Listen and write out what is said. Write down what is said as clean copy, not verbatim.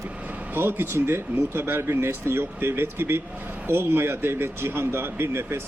Halk içinde muteber bir nesne yok devlet gibi, olmaya devlet cihanda bir nefes.